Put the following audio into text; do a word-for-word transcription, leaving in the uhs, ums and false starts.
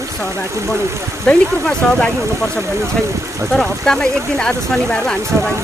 सहभागी बन्यौँ। दैनिक रूपमा सहभागी हुनुपर्छ भन्ने छैन, तर हप्तामा एक दिन आज शनिबार हामी सहभागी।